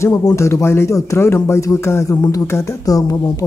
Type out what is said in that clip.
ចឹងបងប្អូនត្រូវទៅវាយលេខឲ្យត្រូវដើម្បីធ្វើការក្រុមហ៊ុនធ្វើការតាក់ទងមកបងប្អូន។